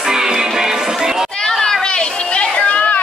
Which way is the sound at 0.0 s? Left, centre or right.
Centre.